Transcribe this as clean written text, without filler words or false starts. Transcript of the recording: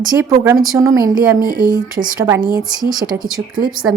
যে প্রোগ্রামের জন্য মেনলি আমি এই ড্রেসটা বানিয়েছি সেটার কিছু ক্লিপস আমি।